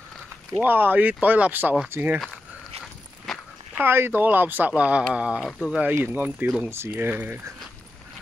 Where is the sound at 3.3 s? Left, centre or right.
Centre.